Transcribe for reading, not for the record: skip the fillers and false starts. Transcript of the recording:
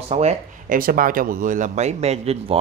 6S. Em sẽ bao cho mọi người là máy men rin vỏ.